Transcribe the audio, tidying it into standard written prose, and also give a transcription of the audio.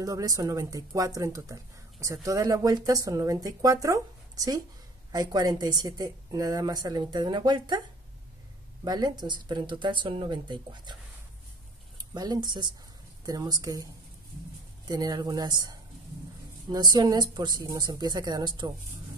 Doble son 94 en total. O sea, toda la vuelta son 94, ¿sí? Hay 47 nada más a la mitad de una vuelta, ¿vale? Entonces, pero en total son 94, ¿vale? Entonces, tenemos que tener algunas nociones por si nos empieza a quedar nuestro